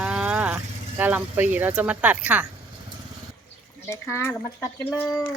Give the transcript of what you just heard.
กะหล่ำปลีเราจะมาตัดค่ะ มาเลยค่ะ เรามาตัดกันเล